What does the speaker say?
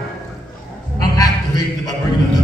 I'm activating it by bringing another.